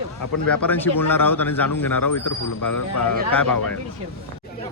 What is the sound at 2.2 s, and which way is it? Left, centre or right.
Speech, left.